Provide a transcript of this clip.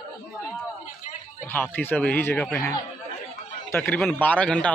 हाथी सब यही जगह पे हैं। तकरीबन 12 घंटा।